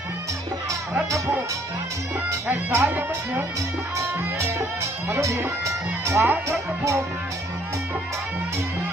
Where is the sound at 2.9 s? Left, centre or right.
Right.